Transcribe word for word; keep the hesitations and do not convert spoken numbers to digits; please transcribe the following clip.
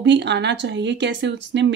भी आना चाहिए, कैसे उसने।